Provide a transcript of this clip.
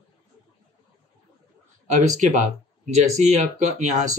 अब इसके बाद जैसे ही आपका यहाँ से